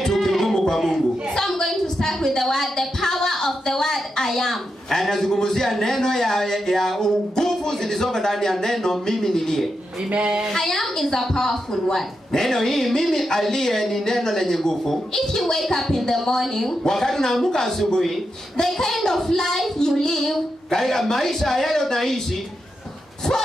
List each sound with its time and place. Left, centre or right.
0.0 s music: centre
1.4 s a sound: centre
9.0 s speech: centre
10.1 s speech: right
10.5 s a woman's voice: centre